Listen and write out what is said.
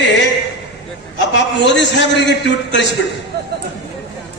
ಆ ಪಾಪ ಮೋದಿ ಸಾಹೇಬರಿಗೆ ಟ್ವೀಟ್ ಕಳಿಸ್ಬಿಟ್ರು.